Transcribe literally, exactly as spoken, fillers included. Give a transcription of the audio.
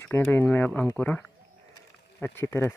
चुके हैं, तो इनमें अब अंकुरण अच्छी तरह से।